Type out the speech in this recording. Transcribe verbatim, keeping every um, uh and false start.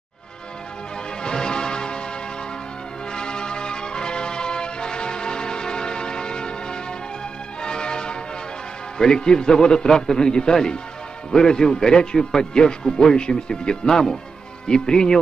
Коллектив завода тракторных деталей выразил горячую поддержку борющемуся Вьетнаму и принял